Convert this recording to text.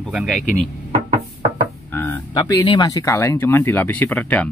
Bukan kayak gini. Nah, tapi ini masih kaleng, cuman dilapisi peredam.